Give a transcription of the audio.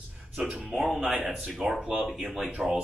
So tomorrow night at Cigar Club in Lake Charles,